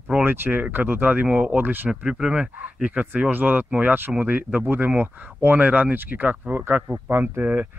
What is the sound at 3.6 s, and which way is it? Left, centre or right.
Speech, right.